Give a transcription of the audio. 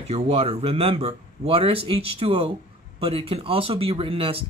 Your water. Remember, water is H2O, but it can also be written as